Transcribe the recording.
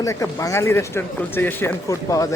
একটা বাঙালি রেস্টুরেন্ট খুলছে, Asian food পাওয়া যায়।